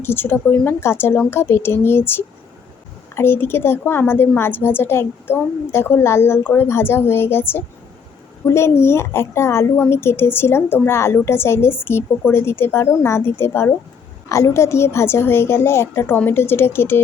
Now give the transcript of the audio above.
কিছুটা পরিমাণ কাঁচা লঙ্কা বেটে নিয়েছি। আর এদিকে দেখো আমাদের মাছ ভাজাটা একদম দেখো লাল লাল করে ভাজা হয়ে গেছে। তুলে নিয়ে একটা আলু আমি কেটেছিলাম, তোমরা আলুটা চাইলে স্কিপও করে দিতে পারো, না দিতে পারো। আলুটা দিয়ে ভাজা হয়ে গেলে একটা টমেটো যেটা কেটে।